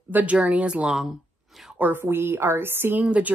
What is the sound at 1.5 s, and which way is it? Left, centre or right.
Speech, centre.